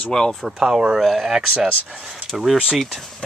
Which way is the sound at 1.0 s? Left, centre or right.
Centre.